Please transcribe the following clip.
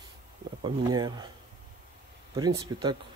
Поменяем. В принципе, так.